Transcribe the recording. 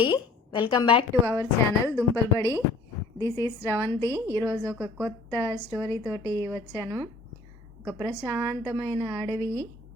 Welcome back to our channel Dumpalabadi. This is Sravanthi. ఈరోజు ఒక కొత్త స్టోరీ తోటి వచ్చాను. ఒక ప్రశాంతమైన అడవి.